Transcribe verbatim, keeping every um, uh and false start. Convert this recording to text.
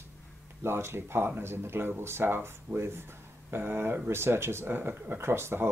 Largely partners in the Global South with uh, researchers a- across the whole.